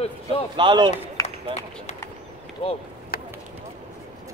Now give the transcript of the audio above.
اطلع له. برافو.